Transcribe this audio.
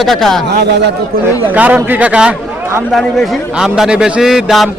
কাকা? হ্যাঁ, বাজার তো কমেই যাবে। কারণ কি কাকা? আমদানি বেশি। আমদানি বেশি, দাম।